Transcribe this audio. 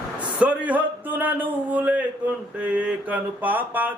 సరిహద్దున నువ్వు లేకుంటే కను పాప.